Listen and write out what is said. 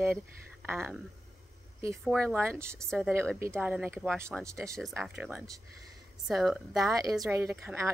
Before lunch so that it would be done and they could wash lunch dishes after lunch. So that is ready to come out.